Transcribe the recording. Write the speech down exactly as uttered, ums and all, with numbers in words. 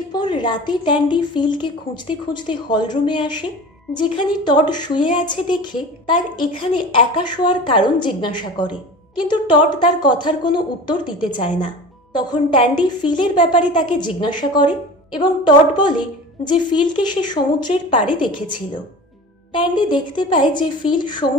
এরপর রাতে ট্যান্ডি ফিলকে খুঁজতে খুঁজতে হলরুমে আসে, যেখানে টড শুয়ে আছে দেখে তার এখানে একা শোয়ার কারণ জিজ্ঞাসা করে, কিন্তু টড তার কথার কোনো উত্তর দিতে চায় না। তখন ট্যান্ডি ফিলের ব্যাপারে তাকে জিজ্ঞাসা করে এবং টড বলে যে ফিলকে সে সমুদ্রের পাড়ে দেখেছিল। ট্যান্ডি দেখতে পায় যে ফিল সমুদ্র।